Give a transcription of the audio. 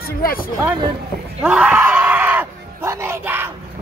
Wrestling. Put me down!